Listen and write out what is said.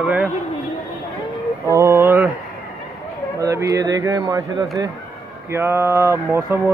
रहे हैं और मतलब ये देख रहे हैं माशाल्लाह से क्या मौसम हो।